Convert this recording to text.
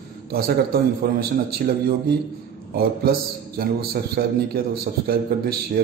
तो आशा करता हूँ इन्फॉर्मेशन अच्छी लगी होगी, और प्लस चैनल को सब्सक्राइब नहीं किया तो सब्सक्राइब कर दे, शेयर।